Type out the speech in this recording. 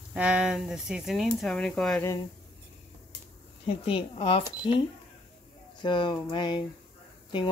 And the seasoning. So I'm going to go ahead and hit the off key so my thing.